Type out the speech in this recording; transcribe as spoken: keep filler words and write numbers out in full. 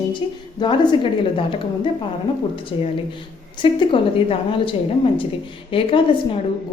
ద్వాదశి గడియలు దాటకముందే పారణ పూర్తి చేయాలి. శక్తి కొలది దానాలు చేయడం మంచిది. ఏకాదశి నాడు.